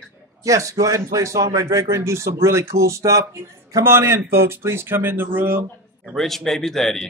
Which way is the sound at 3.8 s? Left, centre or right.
Right.